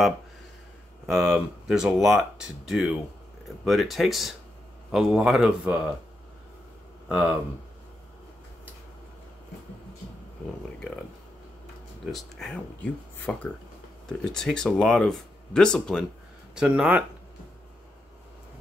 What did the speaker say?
There's a lot to do, but it takes a lot of oh my god, this, ow, you fucker. It takes a lot of discipline to not.